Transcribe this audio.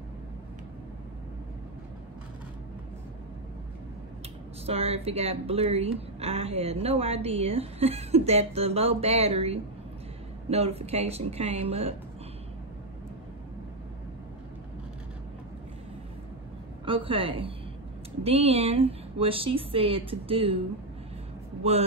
Sorry if it got blurry. I had no idea that the low battery notification came up. Okay, then what she said to do was